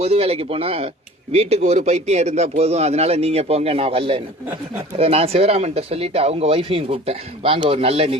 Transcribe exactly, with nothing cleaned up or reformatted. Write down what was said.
பொது வேலைக்கு போனால் வீட்டுக்கு ஒரு பைத்தியம் இருந்தால் போதும், அதனால நீங்கள் போங்க, நான் வரலன்னு. அதை நான் சிவராமன்ட்ட சொல்லிட்டு அவங்க ஒய்ஃபையும் கூப்பிட்டேன், வாங்க ஒரு நல்ல.